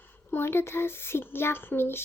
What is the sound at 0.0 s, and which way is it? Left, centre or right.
A woman's voice, left.